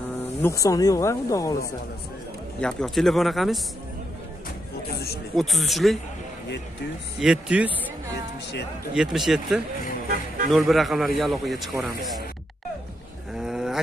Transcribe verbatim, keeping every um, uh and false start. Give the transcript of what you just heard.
Nuqsoni yo'q, ha, xudo xohlasa. Gap yo'q. Telefon raqamingiz? o'ttiz uchlik. o'ttiz uchlik yetti yuz yetti yuz yetmish yetti yetmish yetti nol bir raqamlariga aloqaga chiqaveramiz.